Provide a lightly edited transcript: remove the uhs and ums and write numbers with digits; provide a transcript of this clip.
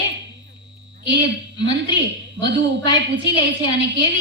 એ મંત્રી વધુ ઉપાય પૂછી લે છે અને કેવી